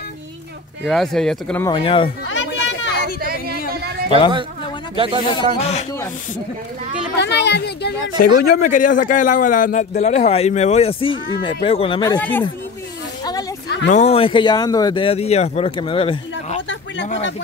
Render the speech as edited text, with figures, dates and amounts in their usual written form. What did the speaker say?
Gracias, y esto que no me he bañado. Hola. ¿Ya cuándo están? ¿Qué le pasó? Según yo me quería sacar el agua de la oreja y me voy así y me pego con la mera esquina. No, es que ya ando desde ya días, pero es que me duele. Y las botas, pues las botas.